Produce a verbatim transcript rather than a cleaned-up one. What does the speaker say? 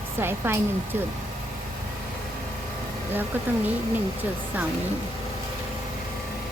สายไฟหนึ่งจุด แล้วก็ตรงนี้อีกหนึ่งจุดเสานี้